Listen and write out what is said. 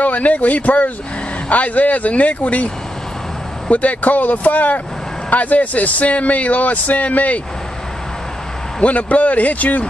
Iniquity. He purged Isaiah's iniquity with that coal of fire. Isaiah said, send me, Lord, send me. When the blood hit you,